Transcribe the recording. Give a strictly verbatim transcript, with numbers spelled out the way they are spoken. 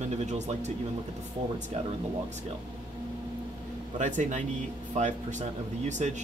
Individuals like to even look at the forward scatter in the log scale. But I'd say ninety-five percent of the usage.